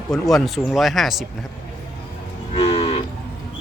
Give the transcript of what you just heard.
อ้วนๆสูง150นะครับ